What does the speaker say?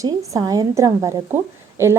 సాయంత్రం వరకు ఎలా.